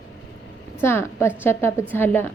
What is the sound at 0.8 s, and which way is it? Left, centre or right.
A woman's voice, centre.